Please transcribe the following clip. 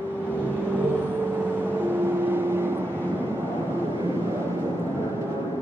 (no speech)